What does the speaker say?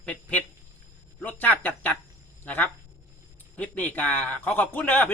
เผ็ดๆ รสชาติจัดๆ นะครับ คลิปนี้ก็ขอขอบคุณเด้อ